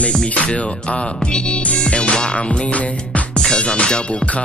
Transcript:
Make me feel up. And why I'm leaning? 'Cause I'm double cup.